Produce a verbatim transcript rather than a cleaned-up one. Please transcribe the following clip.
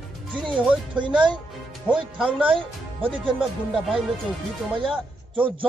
Chini hoi thoinai hoi thangnai bodi kenba gunda bahini chong ki tomaya chong.